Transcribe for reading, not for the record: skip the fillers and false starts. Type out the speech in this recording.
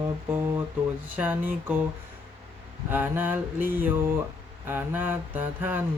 pothujjaniko anariyo anatthasañhito.